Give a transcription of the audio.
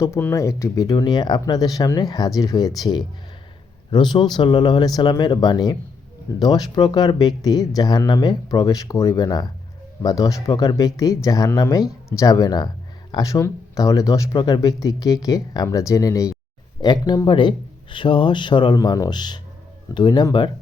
গুরুত্বপূর্ণ একটি ভিডিও নিয়ে আপনাদের সামনে হাজির হয়েছি। রসুল সাল্লাল্লাহু আলাইহি সাল্লামের বাণী, 10 প্রকার ব্যক্তি জাহান্নামে প্রবেশ করিবে না বা 10 প্রকার ব্যক্তি জাহান্নামেই যাবে না। আসুন তাহলে 10 প্রকার ব্যক্তি কে কে আমরা জেনে নেই। 1 নম্বরে সহজ সরল মানুষ, 2 নম্বর।